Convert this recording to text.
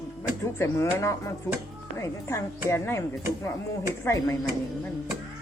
มันสุกเสมอเนาะมันสุกในทางแกนในมันก็สุกเนาะหมูเห็ดไฟใหม่ๆมัน